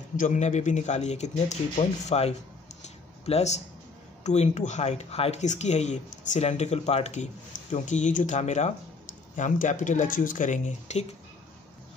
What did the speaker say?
जो हमने अभी अभी निकाली है, कितने 3.5 plus 2 into height. Height किसकी है ये, सिलेंड्रिकल पार्ट की, क्योंकि ये जो था मेरा, हम capital H use करेंगे, ठीक।